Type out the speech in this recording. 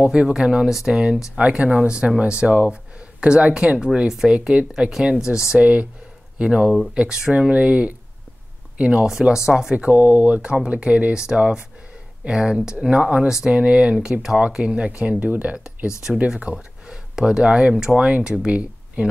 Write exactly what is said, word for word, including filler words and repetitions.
More people can understand. I can understand myself, because I can't really fake it. I can't just say, you know, extremely, you know, philosophical, complicated stuff and not understand it and keep talking. I can't do that. It's too difficult. But I am trying to be.